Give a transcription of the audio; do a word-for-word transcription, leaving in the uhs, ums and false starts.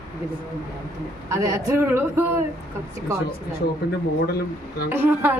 ഇതിൽ മലയാളത്തിൽ. അതെ, അത്രേ ഉള്ളൂ. കുറച്ച് കോൺഷ്യസ്. ഷോപ്പിന്റെ മോഡലും.